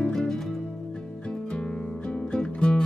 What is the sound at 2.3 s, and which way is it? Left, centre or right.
Music, centre.